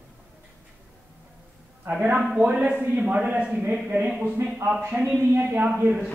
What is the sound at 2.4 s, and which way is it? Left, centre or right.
Speech, right.